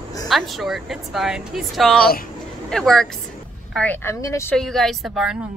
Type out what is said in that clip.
I'm short, it's fine. He's tall. It works. All right, I'm gonna show you guys the barn when